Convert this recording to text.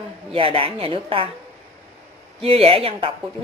và đảng nhà nước ta, chia rẽ dân tộc của chúng.